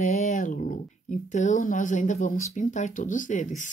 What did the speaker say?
Então, nós ainda vamos pintar todos eles.